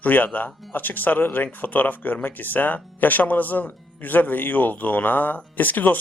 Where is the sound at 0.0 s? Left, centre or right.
Left.